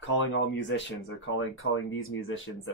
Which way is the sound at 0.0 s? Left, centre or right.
Left.